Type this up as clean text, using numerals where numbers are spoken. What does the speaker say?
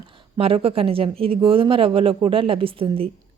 మరొక ఖనిజం. ఇది గోధుమ రవ్వలో కూడా లభిస్తుంది.